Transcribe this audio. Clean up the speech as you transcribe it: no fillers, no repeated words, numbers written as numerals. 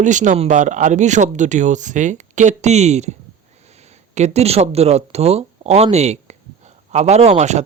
40 নম্বর আরবি শব্দটি হচ্ছে কেতির। কেতির শব্দের অর্থ অনেক। আবারও আমার সাথে।